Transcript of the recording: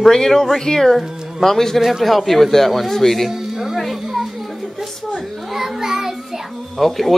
Bring it over here. Mommy's going to have to help you with that one, sweetie. All right. Look at this one. Okay. Well,